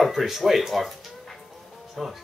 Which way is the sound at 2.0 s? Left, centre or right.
Centre.